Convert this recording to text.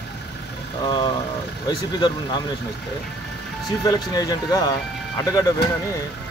YCP తరఫున nomination ఇస్తే chief election ఏజెంట్గా అడ్డగడ్డ వేణుని.